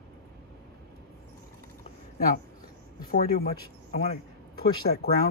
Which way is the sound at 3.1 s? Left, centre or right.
Left.